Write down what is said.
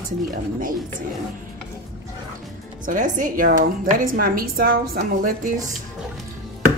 To be amazing. So that's it, y'all. That is my meat sauce. I'm gonna let this